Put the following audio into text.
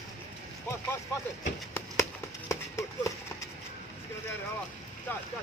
Fast, fast, fast. Good, good.